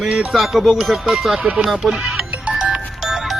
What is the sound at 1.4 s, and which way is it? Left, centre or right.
Speech, right.